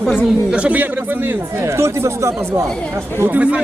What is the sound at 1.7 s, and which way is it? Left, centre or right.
Speech, right.